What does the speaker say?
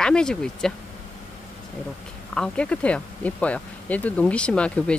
까매지고 있죠. 자, 이렇게. 아, 깨끗해요. 예뻐요. 얘도 농기시마 교배.